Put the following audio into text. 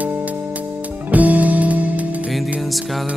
Indian sky.